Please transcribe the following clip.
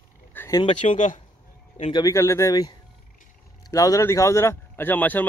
इन बच्चियों का इनका भी कर लेते हैं भाई। लाओ ज़रा दिखाओ ज़रा। अच्छा माशाल्लाह।